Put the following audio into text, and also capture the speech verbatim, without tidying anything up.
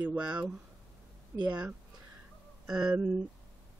Well. Yeah. Um.